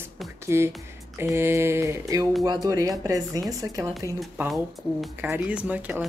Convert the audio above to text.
Porque eu adorei a presença que ela tem no palco, o carisma que ela